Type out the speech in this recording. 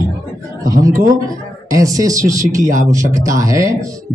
तो हमको ऐसे शिष्य की आवश्यकता है।